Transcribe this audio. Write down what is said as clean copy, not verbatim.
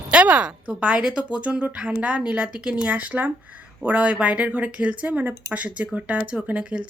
তো বাইরে তো প্রচণ্ড ঠান্ডা, নীলাদ্রিকে নিয়ে আসলাম, ওরা ওই বাইরের ঘরে খেলছে, মানে পাশের যে ঘরটা আছে ওখানে খেলছে।